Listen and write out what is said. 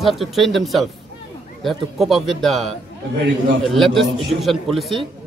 Have to train themselves. They have to cope up with the latest education policy.